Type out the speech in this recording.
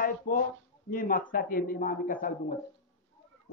پو نی مقصد اِن امامی کسل بیونگید۔